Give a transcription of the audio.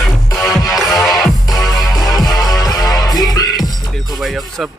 देखो भाई अब सब।